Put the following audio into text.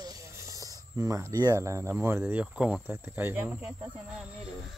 María, el amor de Dios, cómo está este callejón. Ya me quedé estacionada, mire.